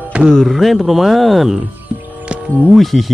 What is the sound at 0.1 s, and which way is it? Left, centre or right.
Speech, right.